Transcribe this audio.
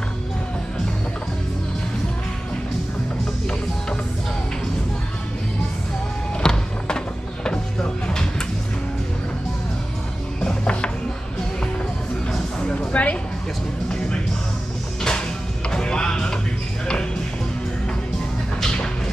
Ready? Yes, ma'am.